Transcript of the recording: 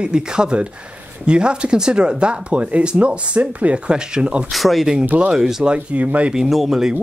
Covered, you have to consider at that point it's not simply a question of trading blows like you maybe normally